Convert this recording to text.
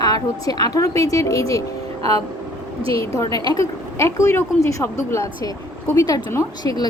আর হচ্ছে 18 পেজের এই যে ধরনের একই রকম যে শব্দগুলো আছে কবিতার জন্য, সেগুলো।